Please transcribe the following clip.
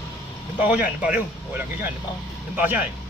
两包好啥？200了，五人加啥？两包，两包啥？